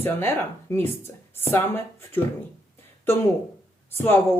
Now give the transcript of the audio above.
Корупціонерам місце саме в тюрмі. Тому слава.